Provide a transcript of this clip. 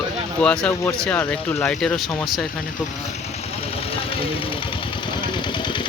কুয়াশাও পড়ছে আর একটু লাইটেরও সমস্যা এখানে খুব।